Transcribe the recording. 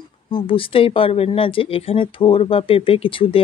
বুঝতেই পারবেন না যে এখানে থোর বা পেঁপে কিছু দেওয়া।